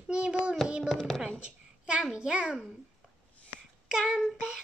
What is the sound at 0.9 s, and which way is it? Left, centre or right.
Speech, centre.